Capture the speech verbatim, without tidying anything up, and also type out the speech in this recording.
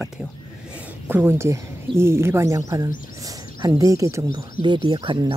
같아요. 그리고 이제 이 일반 양파는 한 네 개 정도, 네 리어카는.